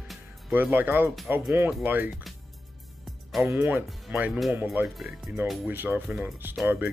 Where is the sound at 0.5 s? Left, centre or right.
Right.